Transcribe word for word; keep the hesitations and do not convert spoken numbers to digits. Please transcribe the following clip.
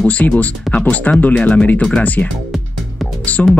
Abusivos, apostándole a la meritocracia. Son